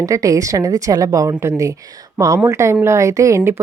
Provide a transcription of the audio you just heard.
అంటే టేస్ట్ అనేది చాలా బాగుంటుంది. మామూలు టైంలో అయితే ఎండిపోయి.